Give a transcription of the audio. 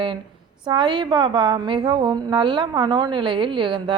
சாயிபாபா மிகவும் நல்ல மனோநிலையில் இருந்தார்.